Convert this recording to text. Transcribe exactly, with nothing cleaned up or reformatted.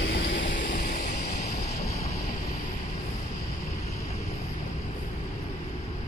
(no speech)